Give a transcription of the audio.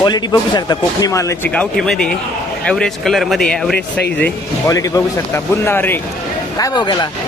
Quality बघू शकता कोकणी मालाची, गावठीमध्ये ॲव्हरेज कलरमध्ये, ॲव्हरेज साईज आहे. क्वालिटी बघू शकता. बुंदारे काय भाव गेला?